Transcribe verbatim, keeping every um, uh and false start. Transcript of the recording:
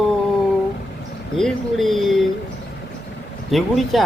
ઢીગુડી ઢીગુડી ચા.